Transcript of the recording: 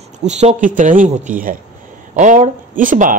उत्सव की तरह ही होती है। और इस बार।